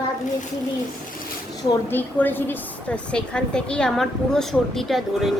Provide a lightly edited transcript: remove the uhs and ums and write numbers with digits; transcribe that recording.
দিয়েছিলিস, সর্দি করেছিলিস, সেখান থেকেই আমার পুরো সর্দিটা ধরে।